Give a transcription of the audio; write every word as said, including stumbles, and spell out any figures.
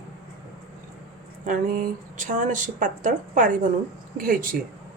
आणि छान अशी पातळ पारी बनवून घ्यायची आहे.